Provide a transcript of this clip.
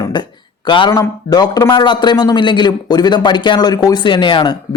ഉണ്ട്. കാരണം ഡോക്ടർമാരുടെ അത്രയുമൊന്നുമില്ലെങ്കിലും ഒരുവിധം പഠിക്കാനുള്ള ഒരു കോഴ്സ് തന്നെയാണ്.